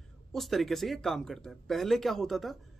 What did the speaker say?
उस तरीके से ये काम करता है। पहले क्या होता था?